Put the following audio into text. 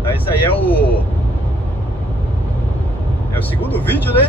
Esse aí é o segundo vídeo, né?